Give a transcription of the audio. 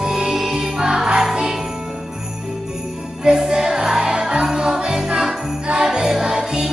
Багаті, весела вам новина, народила.